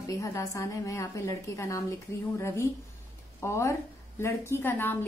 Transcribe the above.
बेहद आसान है। मैं यहाँ पे लड़के का नाम लिख रही हूँ रवि और लड़की का नाम।